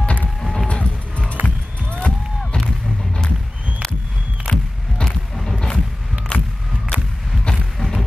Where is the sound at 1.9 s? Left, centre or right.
Left.